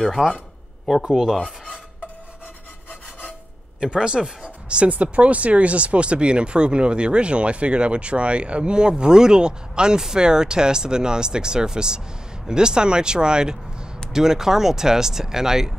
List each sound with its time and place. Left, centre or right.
0.2 s speech: centre
3.9 s speech: right